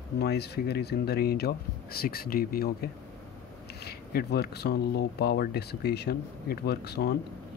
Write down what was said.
Noise figure is in the range of 6 dB. Okay, it works on low power dissipation. It works on